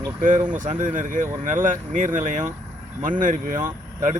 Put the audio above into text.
உங்கள் பேர் உங்கள் சந்ததியினருக்கு ஒரு நல்ல நீர்நிலையும் மண் அரிப்பையும் தடுத்து.